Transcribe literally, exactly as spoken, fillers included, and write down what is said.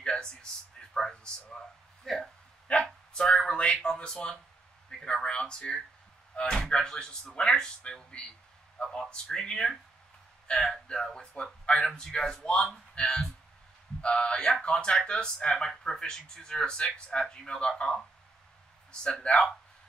You guys these these prizes. So uh, yeah, yeah. Sorry we're late on this one, making our rounds here. Uh, congratulations to the winners. They will be up on the screen here, and uh, with what items you guys won. And uh, yeah, contact us at microprofishing two zero six at gmail dot com. Send it out.